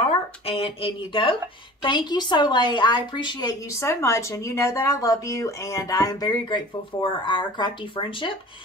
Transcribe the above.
And in you go. Thank you, Solay. I appreciate you so much, and you know that I love you, and I am very grateful for our crafty friendship.